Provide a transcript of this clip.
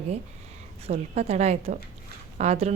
ಸ್ವಲ್ಪ ತಡ ಆಯಿತು. ಆದರೂ.